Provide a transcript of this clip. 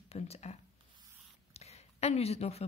Punt A. En nu is het nog